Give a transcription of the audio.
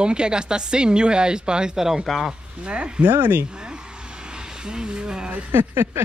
Como que é gastar 100 mil reais pra restaurar um carro? Né? Né, maninho? Né? 100 mil reais.